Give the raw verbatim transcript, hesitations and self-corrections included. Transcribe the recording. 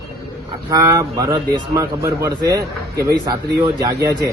આખા ભારત દેશમાં ખબર પડશે કે ભાઈ, સાત્રીઓ જાગ્યા છે.